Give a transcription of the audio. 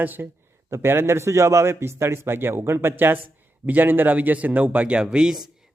છે. તો પહેલાની અંદર શું જવાબ આવે? 45 ભાગ્યા 49. બીજાની અંદર આવી જશે 9 ભાગ્યા 20.